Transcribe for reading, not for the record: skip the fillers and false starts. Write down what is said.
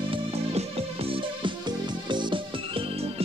(no speech)